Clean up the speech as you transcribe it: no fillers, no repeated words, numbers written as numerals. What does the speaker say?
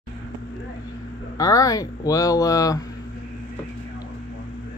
All right, well,